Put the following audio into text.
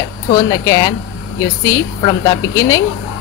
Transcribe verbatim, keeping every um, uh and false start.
Tune again. You see from the beginning.